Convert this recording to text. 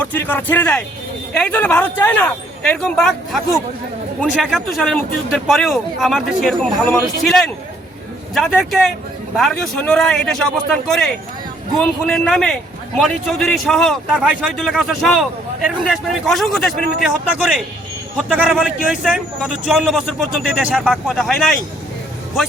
চুরি করা ছেড়ে দেয়। এই জন্য ভারত চায় না এরকম বাঘ থাকুক। 1971 সালের মুক্তিযুদ্ধের পরেও আমার দেশে এরকম ভালো মানুষ ছিলেন, যাদেরকে ভারতীয় সৈন্যরা এই দেশে অবস্থান করে গুম খুনের নামে মনি চৌধুরী সহ তার ভাই শহীদুল্লাহ কাউসার সহ এরকম দেশপ্রেমিক, অসংখ্য দেশপ্রেমিককে হত্যা করার ফলে কি হয়েছে, গত 54 বছর পর্যন্ত এই দেশে আর বাঘ পয়দা হয় নাই।